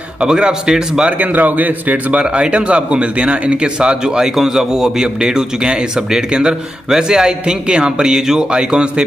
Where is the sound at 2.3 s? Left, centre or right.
Right.